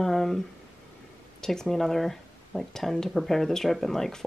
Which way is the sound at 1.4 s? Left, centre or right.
Centre.